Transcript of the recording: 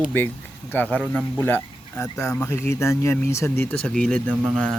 Tubig, nagkakaroon ng bula at makikita niyo minsan dito sa gilid ng mga